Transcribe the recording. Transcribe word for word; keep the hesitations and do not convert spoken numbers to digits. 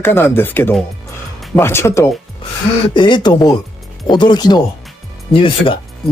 なんですけど、まあちょっと、ええと思う驚きのニュースが。